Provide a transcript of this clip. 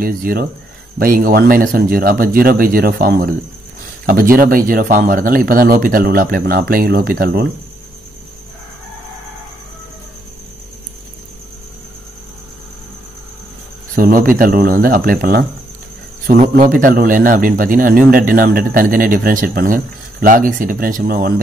0 by இங்கே 1 minus 1 0. அப்போ 0 by 0 form வருது. அப்போ 0 by 0 form வரதுனால இப்போ தான் லோபித்தால் ரூல் அப்ளை பண்ணலாம். Applying L'Hopital rule. So L'Hopital rule வந்து அப்ளை பண்ணலாம். ஸோ லோபித்தால் ரூல் என்ன அப்படின்னு பார்த்தீங்கன்னா, நியூமரேட்டர் டினாமினேட்டர் தனித்தனியாக டிஃப்ரென்ஷியேட் பண்ணுங்கள். Log x differentiate பண்ணால் 1.